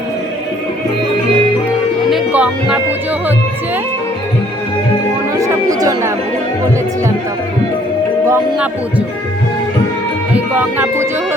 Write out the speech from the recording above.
এখানে গঙ্গা পুজো হচ্ছে, মনসা পুজো না, ভুল বলেছিলাম তখন, গঙ্গা পুজো। এই গঙ্গা পুজো।